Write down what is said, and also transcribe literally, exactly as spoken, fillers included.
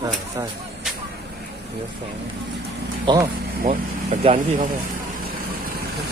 อ่าใช่ เลี้ยวซ้าย อ๋อหมอสัญญาณที่พี่เขาไป